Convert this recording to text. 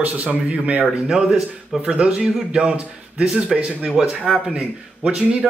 So some of you may already know this, but for those of you who don't, this is basically what's happening. What you need to